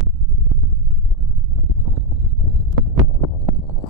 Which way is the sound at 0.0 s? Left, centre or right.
Right.